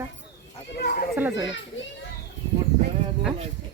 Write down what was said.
चला जाऊया.